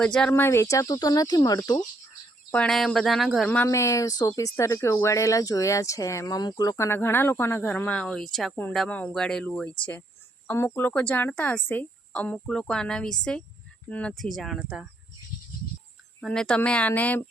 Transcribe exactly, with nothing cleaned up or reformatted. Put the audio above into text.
બજારમાં વેચાતું તો નથી મળતું, પણ એ બધાના ઘરમાં મેં શોપીસ તરીકે ઉગાડેલા જોયા છે એમ. અમુક લોકોના, ઘણા લોકોના ઘરમાં હોય છે, આ કુંડામાં ઉગાડેલું હોય છે. અમુક લોકો જાણતા હશે, અમુક લોકો આના વિશે નથી જાણતા. અને તમે આને.